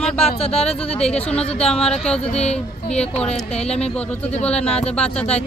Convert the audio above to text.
আমার বাচ্চাটারে যদি দেখে শুনে যদি আমার কেউ যদি বিয়ে করে তাহলে আমি বলবো, যদি বলে না যে বাচ্চা।